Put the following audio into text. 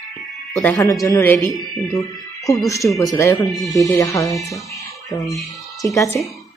ও দেখানোর জন্য রেডি, কিন্তু খুব দুষ্টুমি করছে, তাই এখন বেঁধে রাখা হয়েছে। তো ঠিক আছে।